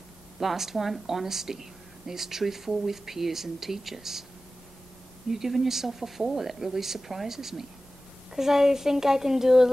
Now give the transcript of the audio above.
Last one, honesty. Is truthful with peers and teachers. You've given yourself a 4. That really surprises me. Because I think I can do a